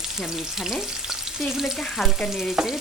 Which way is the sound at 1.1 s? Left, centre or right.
Centre.